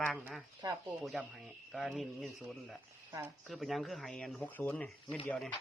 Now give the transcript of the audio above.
ล่างนะ ค่ะปู่ ปูจำให้ก็นิ่นนิ่นศูนย์แหละ ค่ะ คือเป็นหยังคือให้อัน60นี่เม็ดเดียวนี่